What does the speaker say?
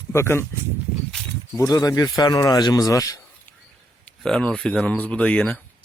Bakın burada da bir fernor ağacımız var. Fernor fidanımız, bu da yeni.